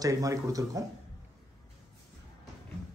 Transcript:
Style மாதிரி கொடுத்துருக்கோம்.